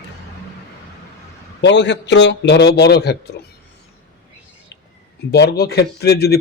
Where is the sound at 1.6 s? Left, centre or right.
Left.